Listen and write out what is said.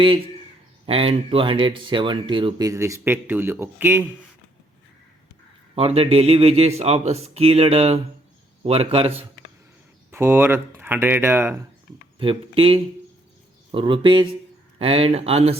And 270 rupees respectively. Okay. Or the daily wages of skilled workers, 450 rupees and.